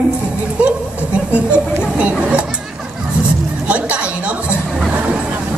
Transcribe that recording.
เหมือนไก่เนาะ